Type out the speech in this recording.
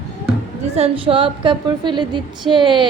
জিসান সব কাপড় ফেলে দিচ্ছে।